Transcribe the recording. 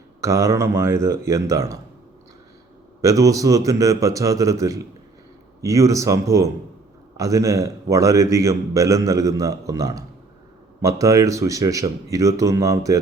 കാരണമായത് എന്താണ്? വേദപുസ്തകത്തിന്റെ പശ്ചാത്തലത്തിൽ ഈ ഒരു സംഭവം അതിന് വളരെയധികം ബലം നൽകുന്ന ഒന്നാണ്. മത്തായിയുടെ സുവിശേഷം 21-ാമത്തെ.